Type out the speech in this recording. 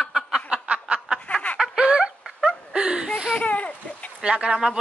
La cara más